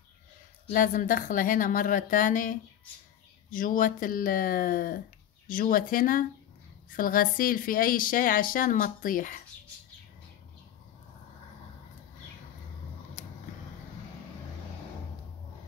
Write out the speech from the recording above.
لازم دخله هنا مرة تاني جوة هنا في الغسيل في اي شيء عشان ما تطيح.